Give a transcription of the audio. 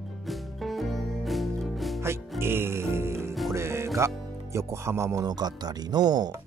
はい、これが横浜物語の